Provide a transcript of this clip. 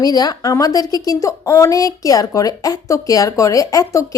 স্বামীরা আমাদেরকে কিন্তু অনেক কেয়ার করে, এত কেয়ার করে, এত।